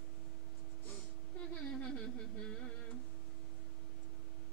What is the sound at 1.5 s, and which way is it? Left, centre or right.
Music, centre.